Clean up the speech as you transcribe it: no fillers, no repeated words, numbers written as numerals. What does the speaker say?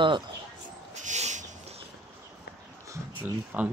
人防。